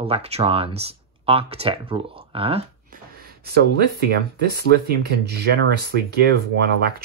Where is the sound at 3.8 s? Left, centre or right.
Right.